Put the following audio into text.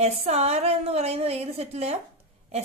SR എന്ന് പറയുന്നത് ഏത് സെറ്റിലെയാ?